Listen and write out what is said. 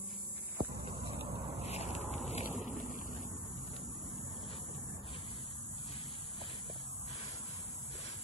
(no speech)